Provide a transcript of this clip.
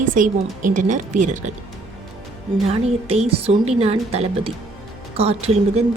செய்வோம் என்றனர் வீரர்கள். நாணயத்தை சுண்டினான் தளபதி. காற்றில் மிதந்த.